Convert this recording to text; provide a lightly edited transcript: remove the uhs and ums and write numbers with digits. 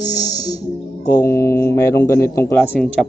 Kung merong ganitong klaseng chop.